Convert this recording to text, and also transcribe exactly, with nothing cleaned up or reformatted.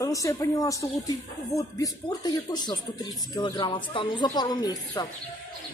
Потому что я поняла, что вот, и, вот без спорта я точно сто тридцать килограммов стану за пару месяцев.